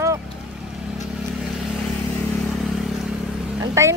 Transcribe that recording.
Antayin.